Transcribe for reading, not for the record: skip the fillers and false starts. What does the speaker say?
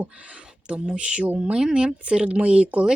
Тому що у мене серед моєї колекції.